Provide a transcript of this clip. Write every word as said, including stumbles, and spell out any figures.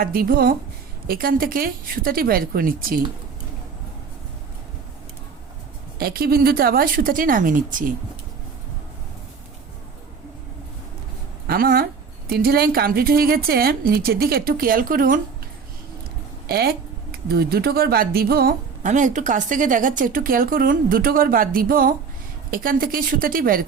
দিব, এখান থেকে সুতাটি বের করে নিচ্ছি। একই বিন্দুতে আবার সুতাটি নামিয়ে নিচ্ছি। আমার তিনটি লাইন কমপ্লিট হয়ে গেছে। নিচের দিকে একটু খেয়াল করুন, এক দুই, দুটো ঘর বাদ দিব। আমি একটু কাছ থেকে দেখাচ্ছি, একটু খেয়াল করুন। দুটো ঘর বাদ দিব, এখান থেকে সুতাটি বের।